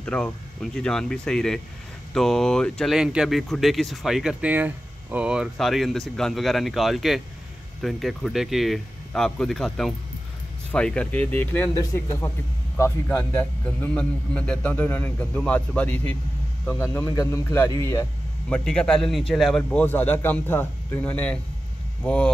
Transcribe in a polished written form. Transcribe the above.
हो, उनकी जान भी सही रहे। तो चले इनके अभी खुड्डे की सफाई करते हैं और सारे अंदर से गंद वगैरह निकाल के तो इनके खुड्डे की आपको दिखाता हूँ सफाई करके। ये देख लें अंदर से एक दफ़ा काफ़ी गंद है। गंदम मैं देता हूँ तो इन्होंने गंदम आज सुबह दी थी, तो गंदम में गंदम खिलारी हुई है। मट्टी का पहले नीचे लेवल बहुत ज़्यादा कम था तो इन्होंने वो।